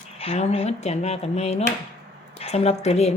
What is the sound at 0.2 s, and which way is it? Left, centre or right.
Speech, left.